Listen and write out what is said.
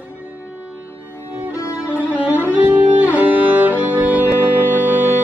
(no speech)